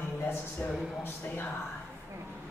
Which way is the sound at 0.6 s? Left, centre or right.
Left.